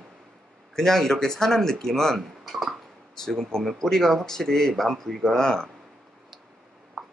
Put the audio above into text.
그냥 이렇게 사는 느낌은 지금 보면 뿌리가 확실히 만 부위가.